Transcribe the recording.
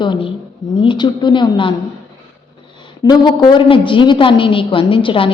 నీ చుట్టూనే ఉన్నాను. నువ్వు కోరిన జీవితాన్ని నీకు అందించడానికి.